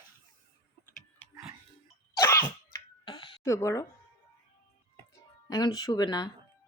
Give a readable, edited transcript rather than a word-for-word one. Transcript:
শুয়ে পড়ো, এখন শুবে না।